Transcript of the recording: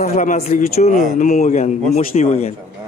Saqlamaslik uchun nima bo'lgan, мощный bo'lgan.